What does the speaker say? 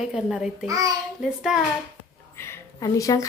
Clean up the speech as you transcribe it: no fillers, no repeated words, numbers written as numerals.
काय करणार आहे ते. Let's start. आणि निशांक.